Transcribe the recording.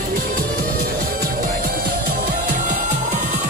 And if you look at the